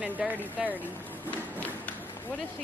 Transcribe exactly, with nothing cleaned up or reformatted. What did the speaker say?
And dirty thirty. What is she?